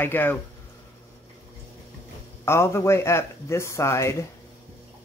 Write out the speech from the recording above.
I go all the way up this side.